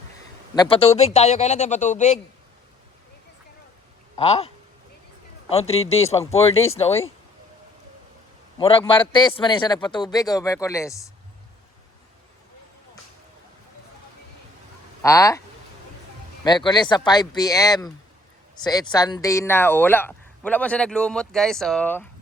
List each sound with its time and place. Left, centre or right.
0.5 s speech: centre
4.2 s speech: left
8.5 s speech: centre
15.0 s speech: centre
16.4 s speech: centre